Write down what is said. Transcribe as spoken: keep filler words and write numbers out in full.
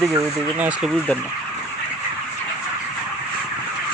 দিকে ওইদিকে না আসলে বুঝতেন না।